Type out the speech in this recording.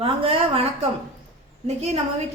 வாங்க வணக்கம். இன்றைக்கி நம்ம வீட்டில்.